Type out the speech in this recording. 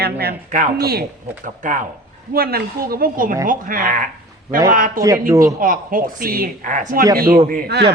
นแมน 9กับ นี่ 6 6กับ9 งวดนั้นปูกับวงกลม65แต่ว่าตัวเด่นจริงๆออก64 เทียบดู งวดนี้ เทียบ